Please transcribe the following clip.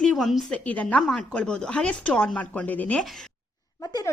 Once ಇದನ್ನು ಮಾಡ್ಕೊಳ್ಬೋದು. ಹಾಗೆ ಸ್ಟವ್ ಆನ್ ಮಾಡ್ಕೊಂಡಿದ್ದೀನಿ. ಮತ್ತೆ.